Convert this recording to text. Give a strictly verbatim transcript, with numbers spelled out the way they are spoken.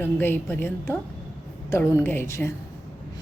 रंग येईपर्यंत तळून घ्यायचे.